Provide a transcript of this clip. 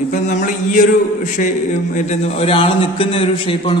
ഇപ്പം നമ്മൾ ഈ ഒരു മറ്റേ ഒരാൾ നിൽക്കുന്ന ഒരു ഷേപ്പാണ്.